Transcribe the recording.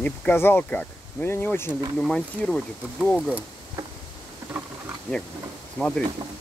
Не показал как, но я не очень люблю монтировать, это долго. Некогда. Смотрите.